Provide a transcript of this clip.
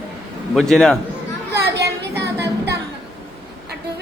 বুঝছি না। যদি আমি মিছা কথা কইতাম না। আর।